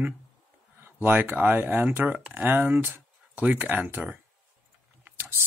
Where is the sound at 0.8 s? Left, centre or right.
Right.